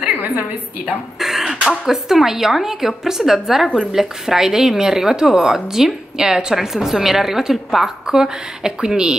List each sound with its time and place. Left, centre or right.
1.2 s throat clearing: centre
1.9 s a woman's voice: centre